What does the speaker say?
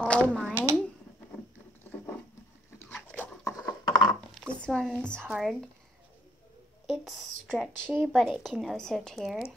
All mine. This one's hard. It's stretchy, but it can also tear.